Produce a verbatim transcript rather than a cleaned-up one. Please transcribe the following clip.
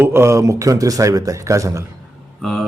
अ, मुख्यमंत्री साहेब येत आहे, काय सांगाल? अ,